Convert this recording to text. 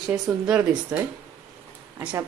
अतिशय सुंदर दिसतोय. अशा.